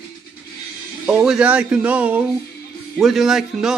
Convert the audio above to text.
Oh, would you like to know? Would you like to know?